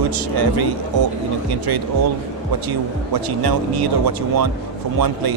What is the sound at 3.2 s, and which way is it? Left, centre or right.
Speech, right.